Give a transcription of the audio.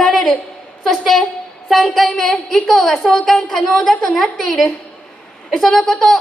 られる。そして3回目以降は送還可能だとなっている。そのこと。